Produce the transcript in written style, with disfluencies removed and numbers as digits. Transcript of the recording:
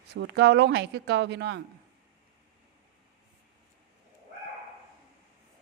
สูตรเก่าลงให้คือเก่าพี่น้อง